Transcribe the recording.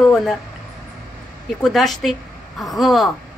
И куда ж ты? Ага.